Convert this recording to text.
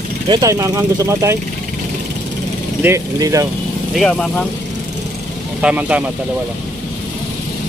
Eh, tay, maanghang gusto mo, tay? Hindi, hindi daw. Ikaw, maanghang? Tama-tama, dalawa lang.